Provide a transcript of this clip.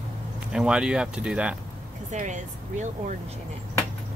And why do you have to do that? Because there is real orange in it.